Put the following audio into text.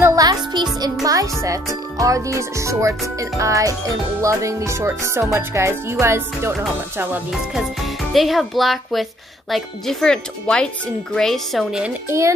The last piece in my set are these shorts, and I am loving these shorts so much, guys. You guys don't know how much I love these because they have black with like different whites and grays sewn in, and